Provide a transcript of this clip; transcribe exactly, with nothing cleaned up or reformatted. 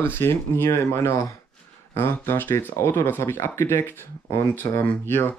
Alles hier hinten hier in meiner, ja, da steht das Auto, das habe ich abgedeckt und ähm, hier.